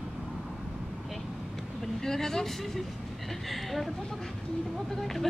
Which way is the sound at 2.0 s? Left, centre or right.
Centre.